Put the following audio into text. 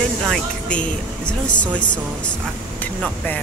I don't like there's a lot of soy sauce. I cannot bear.